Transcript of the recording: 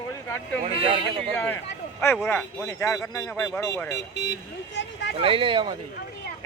3.75 કે તો કરી દે. અય ભૂરા, 3.75 કરી નાખ ને ભાઈ, બરોબર હવે. તો લઈ લે એમાંથી.